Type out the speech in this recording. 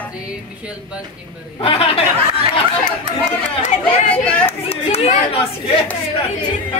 Si Michelle Van Emery. Legit.